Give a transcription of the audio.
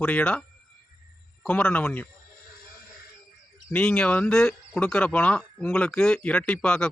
ஒரு இடம் குமரன் அவென்யூ. நீங்கள் வந்து கொடுக்குற பணம் உங்களுக்கு இரட்டிப்பாக.